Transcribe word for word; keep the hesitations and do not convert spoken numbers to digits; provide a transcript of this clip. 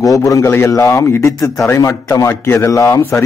கோபுரங்களையெல்லாம் இடித்து தரைமட்டமாக்கியதெல்லாம் சரி.